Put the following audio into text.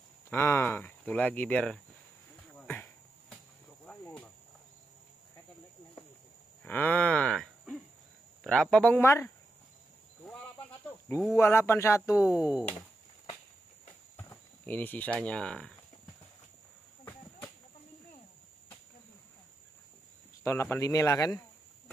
Nah, itu lagi biar. Nah, berapa Bang Umar? 281. 281. Ini sisanya. Seton 85 lah kan?